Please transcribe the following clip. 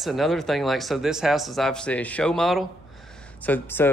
Another thing, like, so this house is obviously a show model. So